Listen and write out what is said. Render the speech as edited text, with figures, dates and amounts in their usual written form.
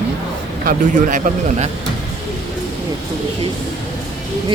พาดู UNI แป๊บนึงก่อนนะ นี่ซูชิ